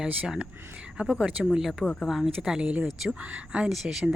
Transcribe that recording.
അത്യാവശ്യമാണ്. അപ്പോൾ കുറച്ച് മുല്ലപ്പൂവൊക്കെ വാങ്ങിച്ച് തലയിൽ വെച്ചു. അതിനുശേഷം.